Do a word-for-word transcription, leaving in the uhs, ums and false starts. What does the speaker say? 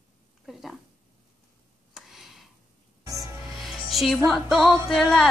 Put it down. She want both their lives.